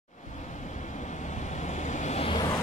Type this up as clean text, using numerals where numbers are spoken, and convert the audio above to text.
(no speech)